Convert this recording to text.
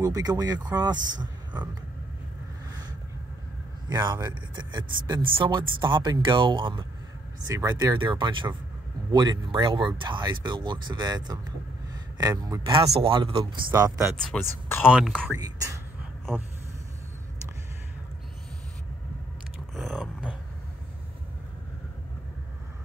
We'll be going across. Yeah, but it's been somewhat stop and go. See right there, there are a bunch of wooden railroad ties by the looks of it. And we passed a lot of the stuff that was concrete.